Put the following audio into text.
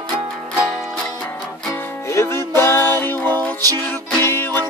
Everybody wants you to be what